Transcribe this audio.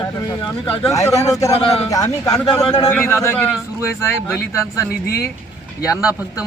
तुम्ही आम्ही कायद्यानंच करा कायद्यानंच करा म्हणालो की आम्ही कागदावर सगळी दादागिरी सुरू आहे साहेब. दलितांचा निधी यांना फक्त.